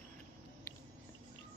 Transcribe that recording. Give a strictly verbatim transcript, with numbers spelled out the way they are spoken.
(no speech)